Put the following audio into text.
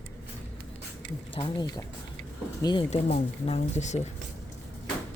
ทางนี้ก็มีตั้งแต่หม่องนั่งซื่อๆ